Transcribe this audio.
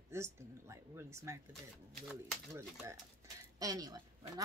This thing like really smacked the bed really, really bad. Anyway, we're not.